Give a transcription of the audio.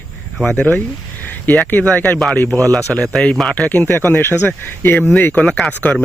আমাদের ওই একই জায়গায় বাড়ি বলা চলে। তাই মাঠে কিন্তু এখন এসেছে এমনি কোনো কাজকর্ম।